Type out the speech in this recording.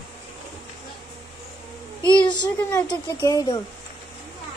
He's looking at the gator.